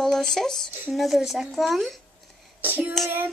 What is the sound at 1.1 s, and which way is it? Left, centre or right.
Speech, centre.